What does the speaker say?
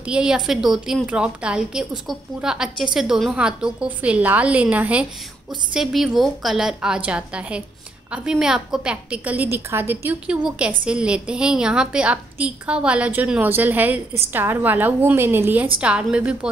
है, या फिर 2-3 ड्रॉप डाल के उसको पूरा अच्छे से दोनों हाथों को फैला लेना है, उससे भी वो कलर आ जाता है। अभी मैं आपको प्रैक्टिकली दिखा देती हूँ कि वो कैसे लेते हैं। यहाँ पे आप तीखा वाला जो नोज़ल है स्टार वाला वो मैंने लिया है। स्टार में भी बहुत